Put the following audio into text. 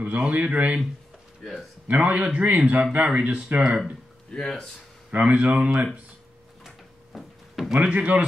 It was only a dream. Yes. And all your dreams are very disturbed. Yes. From his own lips. When did you go to